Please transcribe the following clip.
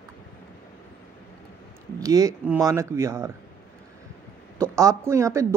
ये मानक विहार। तो आपको यहाँ पे दो